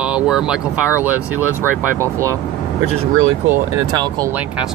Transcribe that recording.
Where Michael Farrell lives. He lives right by Buffalo, which is really cool, in a town called Lancaster.